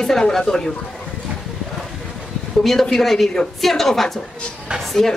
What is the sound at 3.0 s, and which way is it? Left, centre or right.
A woman's voice, centre.